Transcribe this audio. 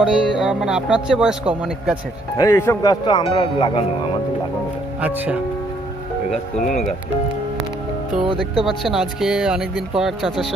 পরে মানে আপনার চেয়ে বয়স কম অনেক গাছের। হ্যাঁ, এইসব গাছ তো আমরা লাগানো, আমাদের লাগানো গাছ। আচ্ছা, এই গাছ পুরনো গাছ না। তো দেখতে পাচ্ছেন আজকে অনেকদিন পর চাচার।